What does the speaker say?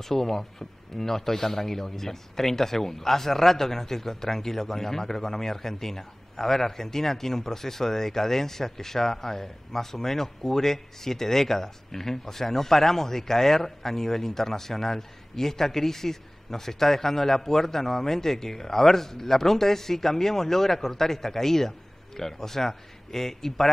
Consumo. No estoy tan tranquilo quizás. Bien, 30 segundos. Hace rato que no estoy tranquilo con la macroeconomía argentina. A ver, Argentina tiene un proceso de decadencia que ya más o menos cubre 7 décadas. O sea, no paramos de caer a nivel internacional. Y esta crisis nos está dejando la puerta nuevamente. Que, a ver, la pregunta es si Cambiemos logra cortar esta caída. Claro. O sea, y para